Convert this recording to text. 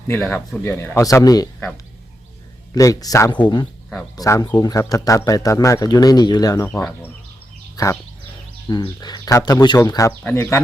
นี่แหละครับชุดเดียวนี่แหละ เอาซ้ำนี่ ครับ เลขสามขุม ครับผม สามขุมครับถ้าตัดไปตัดมาก็อยู่ในนี่อยู่แล้วเนาะพ่อ ครับผม ครับ ครับท่านผู้ชมครับ อันนี้กัน